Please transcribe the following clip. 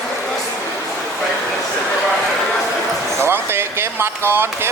ระวังเตะเกมหมัดก่อนเกม